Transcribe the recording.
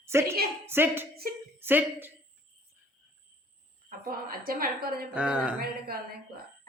Sit, sit, sit. അപ്പൊ അച്ഛൻ വഴക്ക് പറഞ്ഞപ്പോ അമ്മയുടെ അടുക്ക വന്നേക്കുവാ.